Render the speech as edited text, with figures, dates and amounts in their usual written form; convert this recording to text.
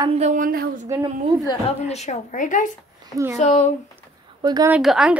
I'm the one that was gonna move the Elf on the Shelf, right, guys? Yeah. So we're gonna go.